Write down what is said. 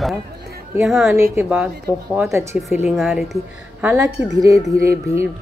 यहाँ आने के बाद बहुत अच्छी फीलिंग आ रही थी। हालांकि धीरे धीरे भीड़।